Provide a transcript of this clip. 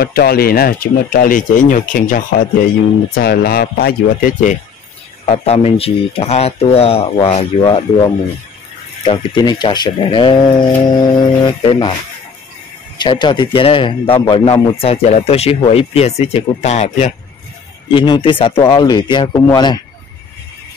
Cho lì nè, chỉ một cho lì chỉ nhiều khen cho họ thì dùng cho là ba vừa thế chị họ tao mình chỉ cho họ tua và vừa đua mù cho cái tin cho sẽ để đó cái mà trái cho thì tiền đấy đom bỏ nó một sao chỉ là tôi chỉ hỏi bia xí chỉ cũng ta bia in nu tôi sao tôi ở lử bia cũng mua này.